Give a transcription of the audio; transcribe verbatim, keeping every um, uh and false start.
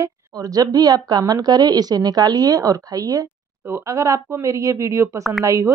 और जब भी आपका मन करे इसे निकालिए और खाइए। तो अगर आपको मेरी ये वीडियो पसंद आई हो।